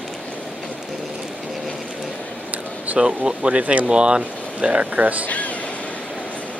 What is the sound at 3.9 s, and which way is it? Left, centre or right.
Speech, right.